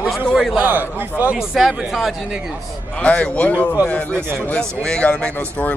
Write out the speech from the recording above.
Storyline. He's sabotaging niggas. Hey, what? Man, listen, we ain't gotta make no story.